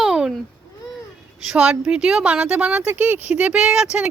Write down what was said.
Short video বানাতে বানাতে কি খিদে পেয়ে গেছে?